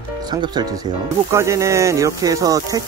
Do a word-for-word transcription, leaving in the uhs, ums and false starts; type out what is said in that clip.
삼겹살 드세요. 미국가재는 이렇게 해서 최